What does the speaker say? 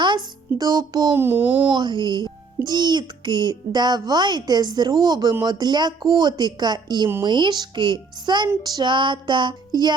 Допомоги. Дітки, давайте зробимо для котика і мишки санчата.